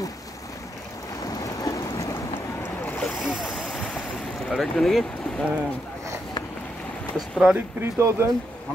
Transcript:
اڑے کنگی؟ ہاں۔ Stradic 3000۔